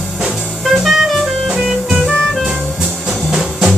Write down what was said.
(no speech)